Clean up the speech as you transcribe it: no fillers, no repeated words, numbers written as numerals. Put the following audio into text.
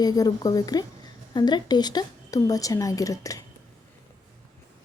ರುಬ್ಕೋಬೇಕ್ರಿ, ಅಂದರೆ ಟೇಸ್ಟ್ ತುಂಬ ಚೆನ್ನಾಗಿರುತ್ತೆ ರೀ.